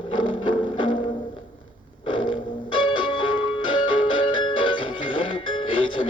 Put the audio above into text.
Kültürün, eğitimin.